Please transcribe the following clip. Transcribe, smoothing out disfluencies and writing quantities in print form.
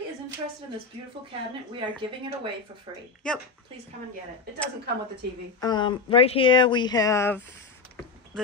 Is interested in this beautiful cabinet, we are giving it away for free. Yep. Please come and get it. It doesn't come with the TV. Right here we have